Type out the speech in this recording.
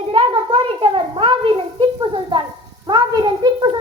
எதிராக போரிட்டவர் மாவீரன் திப்பு சுல்தான். மாவீரன் திப்பு.